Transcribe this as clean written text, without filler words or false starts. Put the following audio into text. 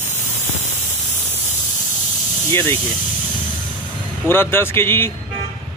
ये देखिए पूरा 10 केजी।